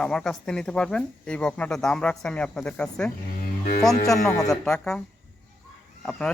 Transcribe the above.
আমার কাছ থেকে নিতে পারবেন। এই বকনাটার দাম রাখছি আমি আপনাদের কাছে 55,000 টাকা। আপনারা।